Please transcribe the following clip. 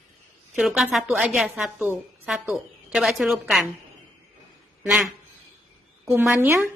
Celupkan satu aja, satu, satu. Coba celupkan. Nah, kumannya.